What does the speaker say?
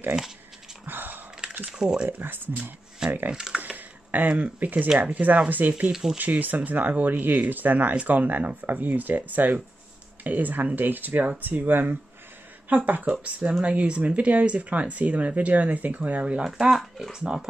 Go. Oh, just caught it last minute. There we go. Because then obviously if people choose something that I've already used, then that is gone then. I've used it. So it is handy to be able to have backups. Then when I use them in videos, if clients see them in a video and they think, oh yeah, I really like that, it's not a